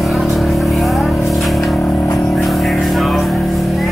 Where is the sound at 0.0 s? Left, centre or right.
Centre.